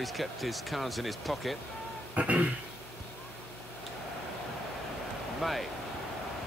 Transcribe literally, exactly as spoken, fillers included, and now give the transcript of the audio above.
He's kept his cards in his pocket. May.